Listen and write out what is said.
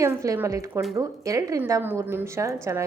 ಫ್ಲೇಮಲ್ಲಿ ಇಟ್ಕೊಂಡು 2ರಿಂದ 3 ನಿಮಿಷ ಚೆನ್ನಾಗಿ.